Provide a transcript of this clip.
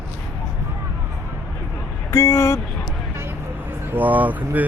끝! 와, 근데.